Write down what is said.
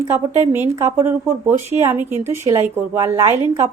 কাপড়টাই main কাপড়ের উপর বসিয়ে আমি কিন্তু সেলাই করব। আর লাইলিন কাপড়।